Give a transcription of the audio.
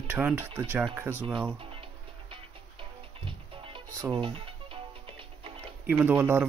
Returned the jack as well. So even though a lot of